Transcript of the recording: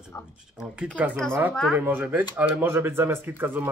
O, Kid Kazuma, który może być, ale może być zamiast Kid Kazuma.